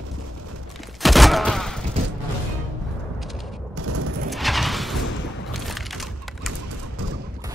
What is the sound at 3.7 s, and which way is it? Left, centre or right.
Fusillade, right.